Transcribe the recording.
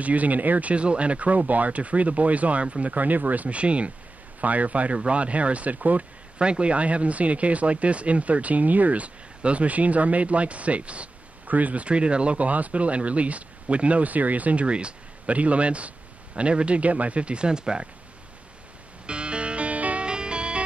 Using an air chisel and a crowbar to free the boy's arm from the carnivorous machine. Firefighter Rod Harris said, quote, "Frankly, I haven't seen a case like this in 13 years. Those machines are made like safes." Cruz was treated at a local hospital and released with no serious injuries. But he laments, "I never did get my 50 cents back."